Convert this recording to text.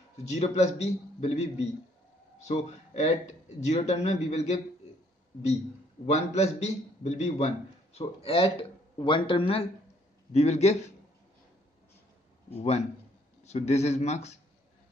So 0 plus B will be B. So at 0 terminal we will give B. 1 plus B will be 1. So at 1 terminal we will give 1. So this is mux.